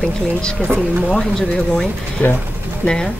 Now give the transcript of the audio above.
Tem clientes que assim morrem de vergonha, né?